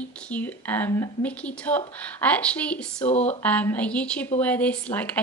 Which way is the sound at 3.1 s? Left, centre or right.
Left.